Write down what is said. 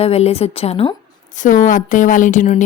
వెళ్ళేసి వచ్చాను. సో అత్తయ్య వాళ్ళ ఇంటి నుండి.